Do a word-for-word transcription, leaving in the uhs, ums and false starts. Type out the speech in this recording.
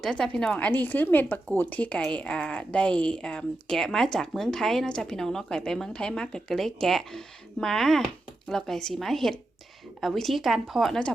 เด้อจ้ะพี่น้อง อันนี้คือเม็ดบักกูดที่ไก่อ่าได้อ่าแกะมาจากเมืองไทยเนาะจ้ะพี่น้องเนาะไก่ไปเมืองไทยมาก็เลยแกะ มาแล้วไก่สิมาเฮ็ด อ่าวิธีการเพาะเนาะจ้ะ